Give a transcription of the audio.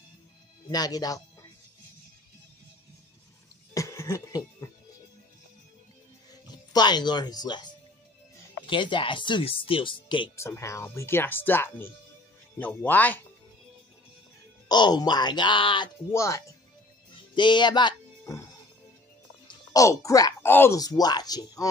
Knock it out. Finally learned his lesson. Can't that I still can still escape somehow, but he cannot stop me. You know why? Oh my god, what? They about. Oh crap, all those watching.